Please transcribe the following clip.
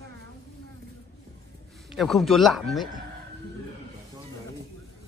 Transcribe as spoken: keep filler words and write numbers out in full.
Em không cho làm ấy.